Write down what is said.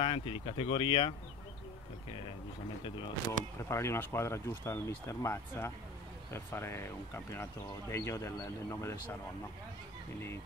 Di categoria, perché giustamente devo preparare una squadra giusta al mister Mazza per fare un campionato degno del nome del Saronno. Quindi.